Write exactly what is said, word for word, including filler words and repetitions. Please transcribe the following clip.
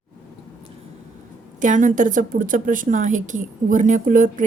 त्यानंतरचा पुढचा प्रश्न आहे की व्हर्नॅक्युलर.